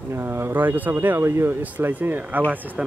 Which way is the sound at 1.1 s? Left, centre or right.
Right.